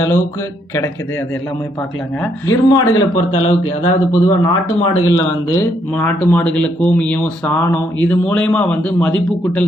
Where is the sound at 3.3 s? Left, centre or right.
Left.